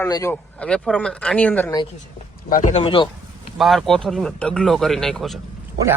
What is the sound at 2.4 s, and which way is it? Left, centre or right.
Speech, left.